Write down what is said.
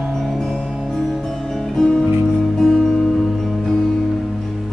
(no speech)